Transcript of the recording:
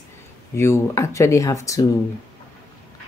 You actually have to.